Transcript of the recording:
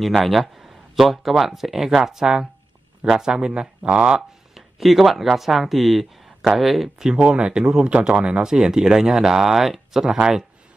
Như này nhá. Rồi các bạn sẽ gạt sang bên này. Đó. Khi các bạn gạt sang thì cái phím home này, cái nút home tròn tròn này nó sẽ hiển thị ở đây nhá. Đấy, rất là hay.